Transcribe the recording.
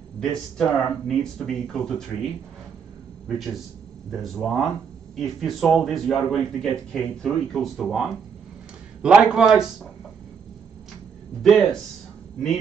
This term needs to be equal to 3, which is this one. If you solve this, you are going to get K2 equals to 1. Likewise, this needs